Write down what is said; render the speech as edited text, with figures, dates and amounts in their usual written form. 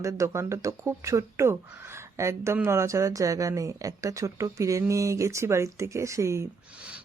আমাদের দোকানটা তো খুব ছোট্ট, একদম নড়াচড়ার জায়গা নেই। একটা ছোট্ট পিঁড়ে নিয়ে গেছি বাড়ির থেকে, সেই।